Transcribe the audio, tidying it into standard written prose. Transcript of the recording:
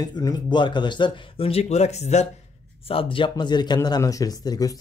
Ürünümüz bu arkadaşlar. Öncelikli olarak sizler sadece yapmanız gerekenler hemen şöyle sizlere göstereyim.